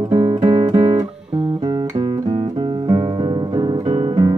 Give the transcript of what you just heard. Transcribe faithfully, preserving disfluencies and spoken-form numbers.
(no speech)